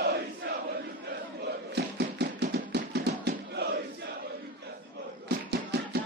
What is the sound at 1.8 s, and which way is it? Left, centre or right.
Chopping, right.